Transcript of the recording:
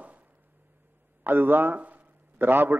அதுதான் திராவிட.